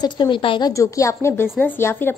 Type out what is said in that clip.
पे मिल पाएगा, जो कि आपने बिजनेस या फिर।